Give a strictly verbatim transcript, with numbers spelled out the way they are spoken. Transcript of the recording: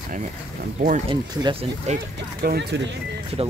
I'm, I'm born in two thousand eight, going to the to the.